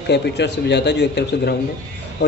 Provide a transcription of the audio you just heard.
Capacitor से जाता है जो एक तरफ से ग्राउंड है। और।